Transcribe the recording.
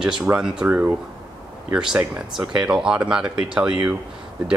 Just run through your segments, okay? It'll automatically tell you the